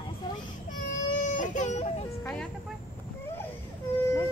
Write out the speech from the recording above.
Cállate, pues.